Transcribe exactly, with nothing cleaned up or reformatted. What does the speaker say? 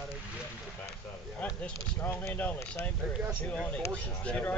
All right, this one's strong hand only, same drill, two on each. Shoot.